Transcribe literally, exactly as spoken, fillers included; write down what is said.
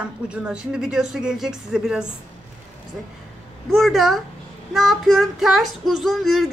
Ucuna. Şimdi videosu gelecek size biraz. Burada ne yapıyorum? Ters uzun virgül.